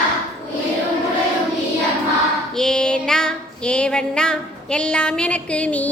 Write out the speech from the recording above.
ஏனா ஏவண்ணா எல்லாம் எனக்கு நீ.